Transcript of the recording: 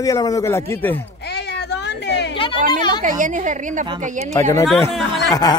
Dígale a mano que la quite. Ey, ¿a dónde? O a menos que Jenny se rinda, porque Jenny Para que no quede.